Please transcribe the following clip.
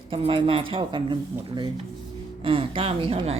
ทำไมมาเท่ากันหมดเลย 9มีเท่าไหร่